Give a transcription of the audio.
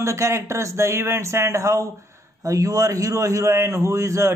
The characters, the events and how your hero heroine who is a